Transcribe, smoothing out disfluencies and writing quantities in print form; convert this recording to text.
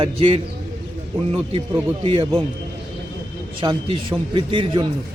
রাজ্যের উন্নতি, প্রগতি এবং শান্তি সম্প্রীতির জন্য।